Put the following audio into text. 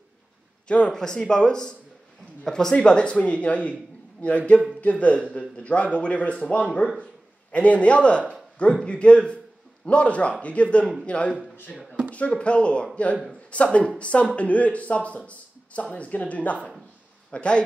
Do you know what a placebo is? A placebo, that's when you give the drug or whatever it is to one group, and then the other group you give not a drug. You give them, sugar pill or, something, some inert substance, something that's going to do nothing. Okay?